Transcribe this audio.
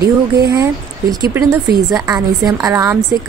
हो गए हैं। We'll keep it in the freezer and इसे हम आराम से।